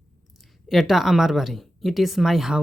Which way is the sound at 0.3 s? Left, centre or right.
Centre.